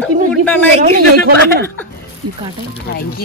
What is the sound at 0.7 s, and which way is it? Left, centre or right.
Speech, right.